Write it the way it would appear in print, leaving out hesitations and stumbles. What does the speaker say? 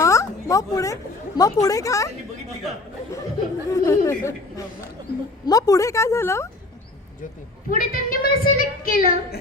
हा? मग पुढे काय? मग पुढे काय झालं? पुढे त्यांनी मला सिलेक्ट केलं.